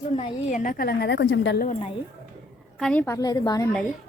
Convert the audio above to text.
ఉన్నాయి. ఎండాకాలం కదా, కొంచెం డల్గా ఉన్నాయి, కానీ పర్లేదు బాగానే ఉన్నాయి.